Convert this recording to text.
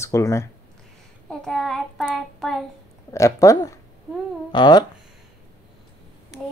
School में? Apple. Apple. और?